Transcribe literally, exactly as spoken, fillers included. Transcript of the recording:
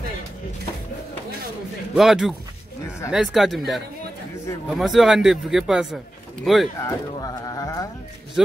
Wakatuku. Nice cut, mdara. Pamaso yakandebvu kepasa. Boy. Aiwa.